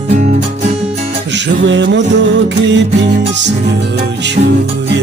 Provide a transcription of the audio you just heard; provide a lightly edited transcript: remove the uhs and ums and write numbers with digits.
Живемо, доки пісню чуємо.